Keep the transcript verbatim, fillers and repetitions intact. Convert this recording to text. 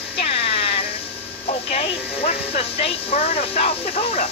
John. Okay, what's the state bird of South Dakota?